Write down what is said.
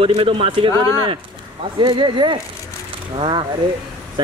गोदी में तो मासी के गोदी में। ये। हाँ। अरे।